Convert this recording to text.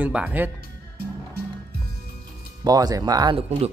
Nguyên bản hết. Bo giải mã nó cũng được.